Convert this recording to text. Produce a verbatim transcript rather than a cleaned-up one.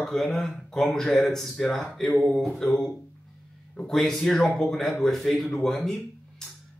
Bacana, como já era de se esperar. Eu, eu, eu conhecia já um pouco, né, do efeito do whammy.